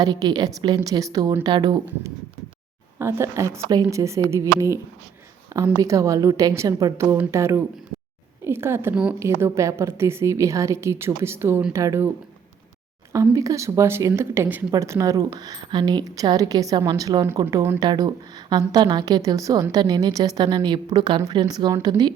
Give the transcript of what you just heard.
వారికి ఎక్స్ప్లెయిన్ చేస్తూ ఉంటాడు. అతను ఎక్స్ప్లెయిన్ చేసేది విని అంబిక వాళ్ళు టెన్షన్ పడుతూ ఉంటారు. ఇక అతను ఏదో పేపర్ తీసి విహారికి చూపిస్తూ ఉంటాడు. అంబిక సుభాష్ ఎందుకు టెన్షన్ పడుతున్నారు అని చారుకేశ మనసులో అనుకుంటూ ఉంటాడు. అంతా నాకే తెలుసు, అంతా నేనే చేస్తానని ఎప్పుడు కాన్ఫిడెన్స్గా ఉంటుంది.